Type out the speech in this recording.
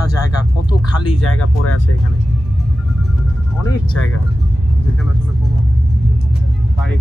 জায়গা, কত খালি জায়গা পড়ে আছে এখানে, অনেক জায়গা যেখানে আসলে কোনো বাড়ি।